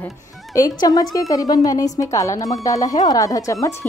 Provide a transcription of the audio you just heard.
1 चम्मच के करीबन मैंने इसमें काला नमक डाला है और आधा चम्मच।